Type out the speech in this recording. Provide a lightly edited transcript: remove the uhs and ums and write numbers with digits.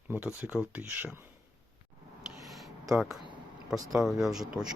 Мотоцикл тише. Так, поставив я вже точки.